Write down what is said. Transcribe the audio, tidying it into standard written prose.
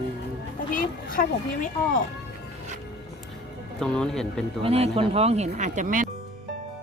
แต่พี่ไข่ของพี่ไม่ออก ตรงนู้นเห็นเป็นตัว ไม่แน่คน อะไรนะครับ ท้องเห็นอาจจะแม่น